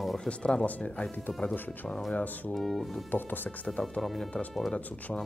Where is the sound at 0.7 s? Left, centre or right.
Left.